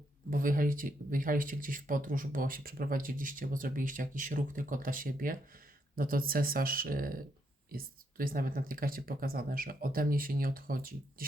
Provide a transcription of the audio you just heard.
Bo wyjechaliście gdzieś w podróż, bo się przeprowadziliście, bo zrobiliście jakiś ruch tylko dla siebie, no to cesarz jest, tu jest nawet na tej karcie pokazane, że ode mnie się nie odchodzi. Gdzieś.